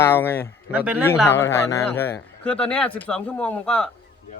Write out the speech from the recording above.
าวไง มันเป็นเรื่องราว ยิ่งถ่ายนานใช่ คือตอนเนี้ย12 ชั่วโมงผมก็